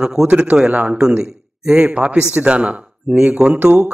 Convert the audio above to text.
కూతురితో ఎలా అంటుంది, ఏ పాపిష్టిదానా, నీ గొంతు